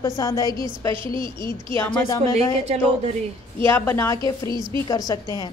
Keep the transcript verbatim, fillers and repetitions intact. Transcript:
पसंद आएगी, स्पेशली ईद की आमद अच्छा, इसको लेके आमद है तो चलो उधर ही। ये आप बना के फ्रीज़ भी कर सकते हैं।